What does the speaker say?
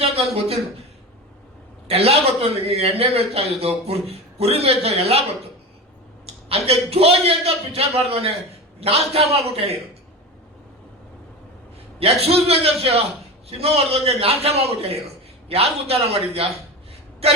ನನಗೆ ಗೊತ್ತಿಲ್ಲ. ಎಲ್ಲ ಗೊತ್ತು ನಿನಗೆ. ಎಮ್ಮೆ ಮೇಯ್ತಾ ಇದ್ದು, ಕುರಿ ಮೇಯ್ತಾ ಎಲ್ಲ ಗೊತ್ತು. ಅಂತ ಜೋಗಿ ಅಂತ ಪಿಕ್ಚರ್ ಮಾಡ್ದವನೆ, ನಾಷ್ಟ ಮಾಡ್ಬಿಟ್ಟೆ ನೀನು. ಎಕ್ಸ್ಕ್ಯೂಸ್ ಮಿ ಅಂತ ಸಿನಿಮಾ ಮಾಡ್ದಂಗೆ ನಾಷ್ಟ ಮಾಡ್ಬಿಟ್ಟೆ ನೀನು. ಯಾರು ಉದ್ಧಾರ ಮಾಡಿದ್ಯಾ?